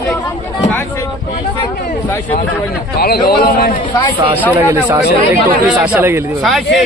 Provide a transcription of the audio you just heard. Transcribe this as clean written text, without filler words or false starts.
600 620 600ला गेली, 600ला एक टोकरी 600ला गेली ती बघा. 600.